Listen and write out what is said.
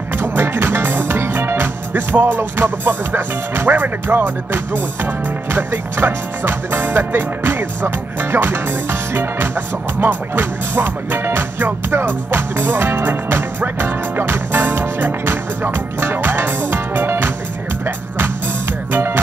Don't make enemies with me. It's for all those motherfuckers that swearing to God that they doing something, that they touching something, that they being something. Y'all niggas ain't shit. That's on my mama. Bring the drama, nigga. Young thugs, fuck the drugs. You niggas making records. Y'all niggas better check it, cause y'all gonna get your asshole torn. They tearing patches off you niggas' ass.